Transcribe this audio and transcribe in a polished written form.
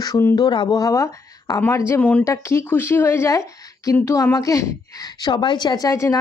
সুন্দর আবহাওয়া, আমার যে মনটা কি খুশি হয়ে যায়, কিন্তু আমাকে সবাই চেঁচায় যে না।